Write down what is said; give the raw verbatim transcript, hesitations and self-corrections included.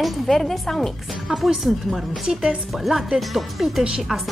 Verde sau mix. Apoi sunt mărunțite, spălate, topite și